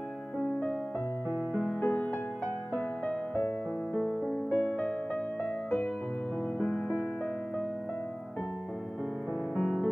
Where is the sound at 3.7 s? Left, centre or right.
Centre.